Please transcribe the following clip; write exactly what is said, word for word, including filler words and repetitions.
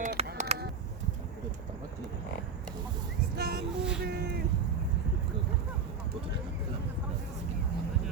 그래도 똑같지. 그, 그것도.